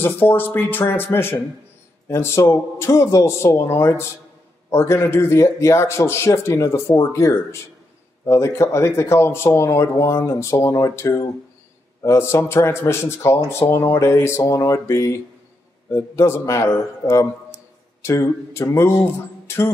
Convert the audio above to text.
A 4-speed transmission, and so two of those solenoids are going to do the actual shifting of the four gears. I think they call them solenoid 1 and solenoid 2. Some transmissions call them solenoid A, solenoid B. It doesn't matter. To move two